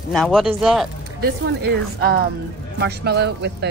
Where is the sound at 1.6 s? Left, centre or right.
Right.